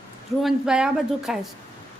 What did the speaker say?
ધ્રુવંશભાઈ આ બધું ખાય છે.